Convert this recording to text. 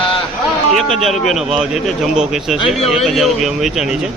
1000 રૂપિયાનો ભાવ છે. તે જમ્બો કેસર છે, 1000 રૂપિયામાં વેચાણી છે.